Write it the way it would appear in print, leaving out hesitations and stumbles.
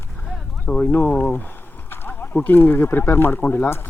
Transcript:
So ಇನ್ನೂ ಕುಕ್ಕಿಂಗಿಗೆ prepare ಮಾಡ್ಕೊಂಡಿಲ್ಲ.